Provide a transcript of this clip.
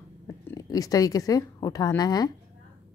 इस तरीके से उठाना है।